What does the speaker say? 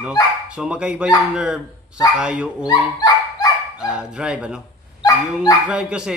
No? So magkaiba yung nerve saka yung drive, ano? Yung drive kasi.